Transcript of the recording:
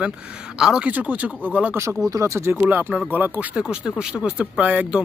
আরও কিছু কিছু গলা কষা কবুতর আছে যেগুলো আপনার গলা কষতে কষতে কষতে কষতে প্রায় একদম।